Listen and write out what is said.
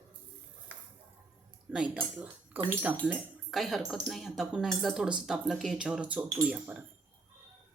नाही तापलं, कमी तापलं आहे, काही हरकत नाही. आता पुन्हा एकदा थोडंसं तापलं की याच्यावरच ओतूया परत.